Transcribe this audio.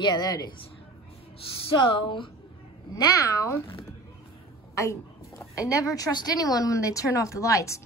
Yeah, that is. So, now, I never trust anyone when they turn off the lights.